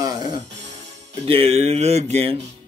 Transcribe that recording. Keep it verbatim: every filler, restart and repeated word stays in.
Did it again.